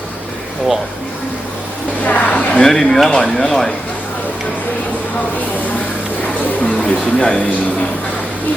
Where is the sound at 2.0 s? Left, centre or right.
Left.